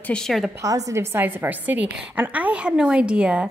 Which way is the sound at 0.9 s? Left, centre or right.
Right.